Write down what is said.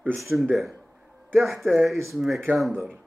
Üstünde. Tehte ismi mekandır.